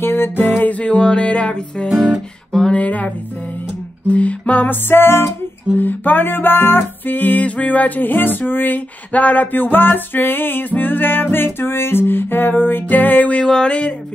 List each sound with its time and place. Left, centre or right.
0.0 s music: left
4.1 s music: left
4.8 s music: left
5.8 s music: left
13.5 s a sound: centre